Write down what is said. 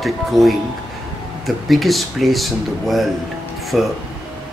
Going, the biggest place in the world for